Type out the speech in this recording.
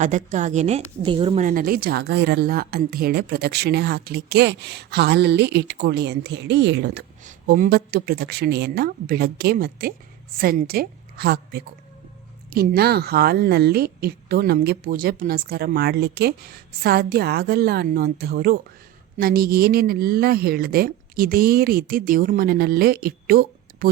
ಅದಕ್ಕಾಗಿಯೇ ದೇವ್ರ ಮನೆಯಲ್ಲಿ ಜಾಗ ಇರಲ್ಲ ಅಂತ ಹೇಳಿ ಪ್ರದಕ್ಷಿಣೆ ಹಾಕಲಿಕ್ಕೆ ಹಾಲಲ್ಲಿ ಇಟ್ಕೊಳ್ಳಿ ಅಂತ ಹೇಳಿ ಹೇಳೋದು. 9 ಪ್ರದಕ್ಷಿಣೆಯನ್ನು ಬೆಳಗ್ಗೆ ಮತ್ತು ಸಂಜೆ ಹಾಕಬೇಕು. ಇನ್ನು ಹಾಲ್ನಲ್ಲಿ ಇಟ್ಟು ನಮಗೆ ಪೂಜೆ ಪುನಸ್ಕಾರ ಮಾಡಲಿಕ್ಕೆ ಸಾಧ್ಯ ಆಗಲ್ಲ ಅನ್ನುವಂತಹವರು ನಾನೀಗ ಏನೇನೆಲ್ಲ ಹೇಳಿದೆ ಇದೇ ರೀತಿ ದೇವ್ರ ಮನೆಯಲ್ಲೇ ಇಟ್ಟು.